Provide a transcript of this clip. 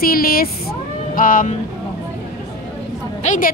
Gracilis, ay, hindi.